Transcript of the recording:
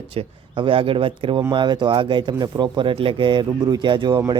છે. હવે આગળ વાત કરવામાં આવે તો આ ગાય તમને પ્રોપર એટલે કે રૂબરૂ ત્યાં જોવા મળે.